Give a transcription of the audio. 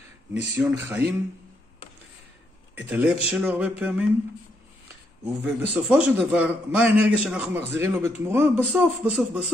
ניסיון חיים, את הלב שלו הרבה פעמים, ובסופו של דבר, מה האנרגיה שאנחנו מחזירים לו בתמורה? בסוף, בסוף, בסוף.